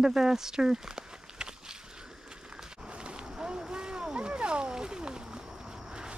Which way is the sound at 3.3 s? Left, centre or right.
Right.